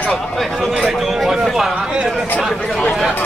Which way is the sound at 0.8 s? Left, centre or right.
Centre.